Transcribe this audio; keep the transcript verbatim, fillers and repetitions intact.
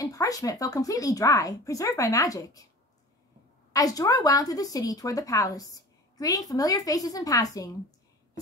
And parchment felt completely dry, preserved by magic. As Jorah wound through the city toward the palace, greeting familiar faces in passing,